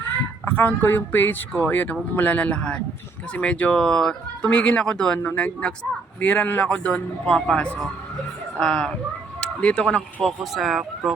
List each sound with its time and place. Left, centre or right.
0.1 s a man's voice: left; by 8.9 s centre
9.4 s chicken: centre
10.2 s speech: centre